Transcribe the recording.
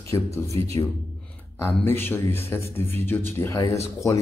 Skip the video and make sure you set the video to the highest quality.